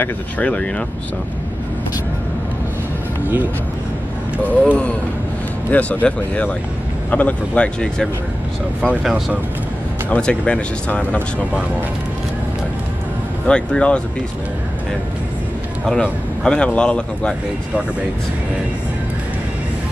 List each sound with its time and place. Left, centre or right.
0.0 s a man's voice: centre
4.5 s a man's voice: centre
10.0 s a man's voice: centre
13.5 s a man's voice: centre
15.9 s a man's voice: centre